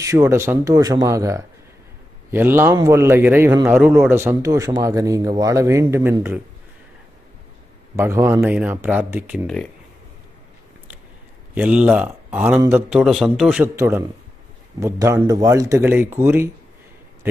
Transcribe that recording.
மகிழ்ச்சியோட சந்தோஷமாக, எல்லாம் வல்ல இறைவன் அருளோட சந்தோஷமாக நீங்கள் வாழ வேண்டும் என்று பகவானை நான் பிரார்த்திக்கின்றேன். எல்லா ஆனந்தத்தோட சந்தோஷத்துடன் புத்தாண்டு வாழ்த்துக்களை கூறி.